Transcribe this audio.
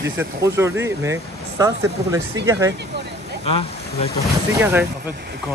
C'est trop joli, mais ça c'est pour les cigarettes. Ah, d'accord. Cigarettes. En fait, quand